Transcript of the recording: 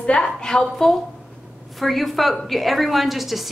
Is that helpful for you folk, everyone, just to see?